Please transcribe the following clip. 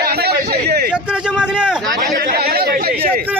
शेतकऱ्याच्या मागण्या. शेतकरी.